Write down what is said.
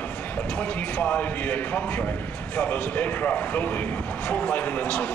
A 25-year contract covers aircraft building, full maintenance of